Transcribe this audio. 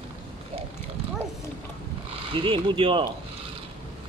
弟弟，你不丢了。